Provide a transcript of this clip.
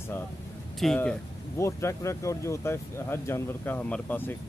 साथ। ठीक है। वो ट्रैक रिकॉर्ड जो होता है हर जानवर का, हमारे पास एक।